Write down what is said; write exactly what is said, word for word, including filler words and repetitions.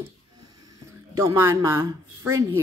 Don't mind my friend here.